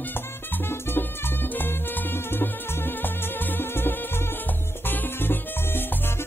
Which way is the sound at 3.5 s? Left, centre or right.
Left.